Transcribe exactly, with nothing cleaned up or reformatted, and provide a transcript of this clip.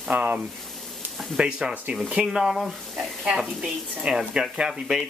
Um, based on a Stephen King novel. Got Kathy Bates in it. And got Kathy Bates.